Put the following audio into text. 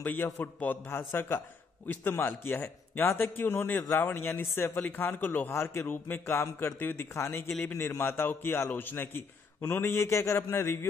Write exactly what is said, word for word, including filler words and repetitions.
बम्बैया footpath भाषा का इस्तेमाल किया है। यहाँ तक कि उन्होंने रावण यानी सैफ अली खान को लोहार के रूप में काम करते हुए दिखाने के लिए भी निर्माताओं की आलोचना की। उन्होंने ये कहकर अपना रिव्यू।